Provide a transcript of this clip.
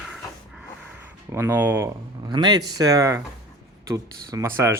Воно гнеться, тут масаж.